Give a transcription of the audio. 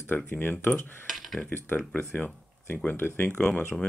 Está el 500 y aquí está el precio 55 más o menos.